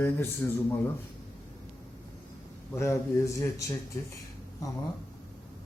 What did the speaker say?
Beğenirsiniz umarım. Bayağı bir eziyet çektik ama.